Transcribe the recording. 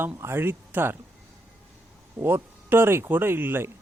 அழித்தார். ஒற்றரை கூட இல்லை.